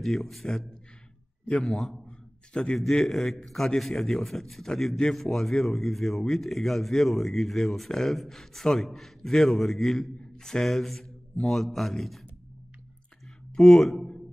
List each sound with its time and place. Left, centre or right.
0.0 s speech: centre
1.4 s a man's voice: left
1.7 s speech: centre
2.0 s a sound: centre
2.9 s speech: centre
10.3 s speech: centre
13.6 s a man's voice: centre